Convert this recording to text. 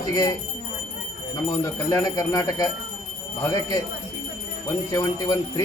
ನಮ್ಮ ಒಂದು ಕಲ್ಯಾಣ ಕರ್ನಾಟಕ ಭಾಗಕ್ಕೆ 171(3).